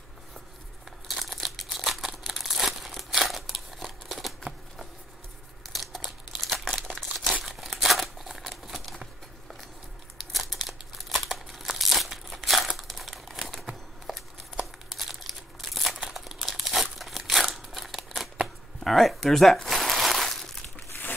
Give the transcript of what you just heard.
All right, there's that.